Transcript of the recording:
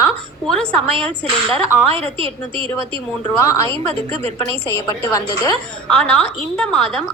ஒரு சமையல் சிலிண்டர் 1823 ரூபா 50க்கு விற்பனை செய்யப்பட்டு வந்தது. ஆனால் இந்த மாதம்